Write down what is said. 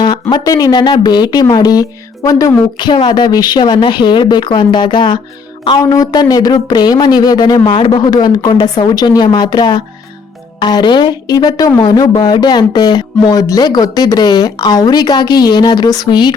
ಮತ್ತೆ ನಿನ್ನನ್ನ ಭೇಟಿ ಮಾಡಿ ಒಂದು ಮುಖ್ಯವಾದ ವಿಷಯವನ್ನ ಹೇಳಬೇಕು ಅಂದಾಗ ಅವನು ತನ್ನೆದುರು ಪ್ರೇಮ ನಿವೇದನೆ ಮಾಡಬಹುದು ಅಂದ್ಕೊಂಡ ಸೌಜನ್ಯ ಮಾತ್ರ, ಅರೆ ಇವತ್ತು ಮನು ಬರ್ಡೇ ಅಂತೆ, ಮೊದ್ಲೇ ಗೊತ್ತಿದ್ರೆ ಅವರಿಗಾಗಿ ಏನಾದ್ರೂ ಸ್ವೀಟ್.